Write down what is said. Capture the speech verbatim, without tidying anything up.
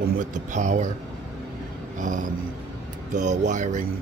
With the power, um, the wiring.